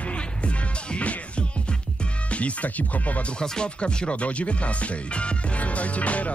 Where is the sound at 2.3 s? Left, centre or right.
Left.